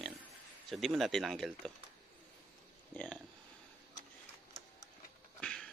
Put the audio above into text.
Yan. So di mo na tinanggal to. Yan.